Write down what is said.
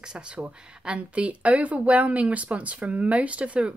Successful. And the overwhelming response from most of the